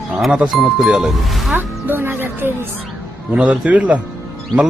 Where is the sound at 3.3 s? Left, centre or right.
Centre.